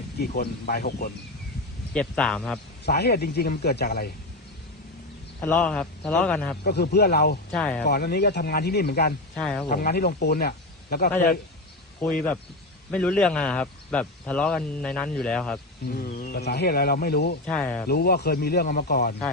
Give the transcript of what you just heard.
กี่คนบ่าย6คน เจ็บ3ครับ สาเหตุจริงๆมันเกิดจากอะไร ทะเลาะครับทะเลาะกันครับ ก็คือเพื่อนเรา ใช่ครับ ก่อนอันนี้ก็ทำงานที่นี่เหมือนกัน ใช่ครับผม ทำงานที่โรงปูนเนี่ย แล้วก็ น่าจะคุยแบบไม่รู้เรื่องอะครับ แบบทะเลาะกันในนั้นอยู่แล้วครับ แต่สาเหตุอะไรเราไม่รู้ ใช่ครับ รู้ว่าเคยมีเรื่องกันมาก่อน ใช่